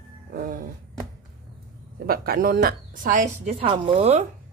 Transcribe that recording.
Sebab Kak Noh nak saiz dia sama.